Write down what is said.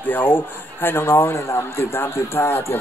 เดี๋ยวให้น้องๆนำดื่มน้ำดื่มท่าเตรียม